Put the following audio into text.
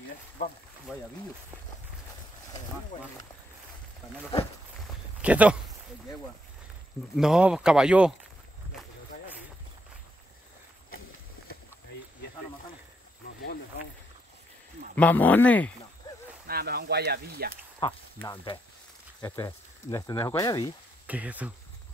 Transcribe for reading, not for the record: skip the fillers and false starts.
Vamos, guayabillo. Quieto. No, caballo. Mamones. Mamones. Nada, un guayabilla. Ah, no, ve. Este no es guayabilla. ¿Qué es eso?